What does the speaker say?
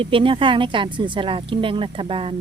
เป็นแนวทางในการสื่อสลากกินแบ่งรัฐบาล